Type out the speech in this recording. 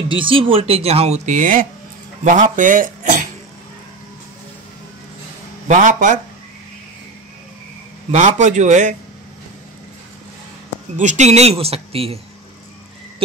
DC voltage जहाँ होते हैं वहाँ पर जो है बूस्टिंग नहीं हो सकती है। तो।